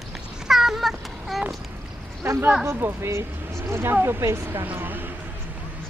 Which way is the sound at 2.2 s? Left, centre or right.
Right.